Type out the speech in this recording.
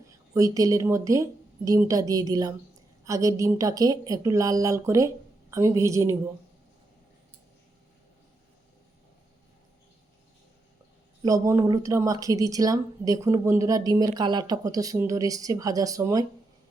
ওই তেলের মধ্যে ডিমটা দিয়ে দিলাম। আগে ডিমটাকে একটু লাল লাল করে আমি ভেজে নেব। লবণ হলুদটা মাখিয়ে দিয়েছিলাম। দেখুন বন্ধুরা, ডিমের কালারটা কত সুন্দর এসছে ভাজার সময়।